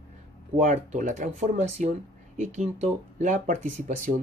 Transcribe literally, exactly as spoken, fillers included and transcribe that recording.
Cuarto, la transformación. Y quinto, la participación.